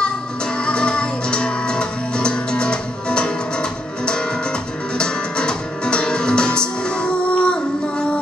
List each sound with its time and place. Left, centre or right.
0.6 s music: left